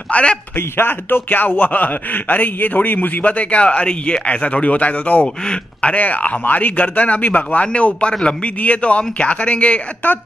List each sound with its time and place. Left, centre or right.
0.1 s a sound: left
0.6 s a man's voice: left
5.2 s speech: centre
10.0 s a man's voice: left